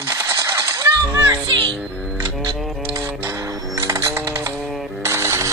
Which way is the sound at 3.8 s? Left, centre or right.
Right.